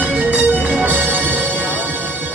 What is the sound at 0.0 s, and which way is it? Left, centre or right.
Music, right.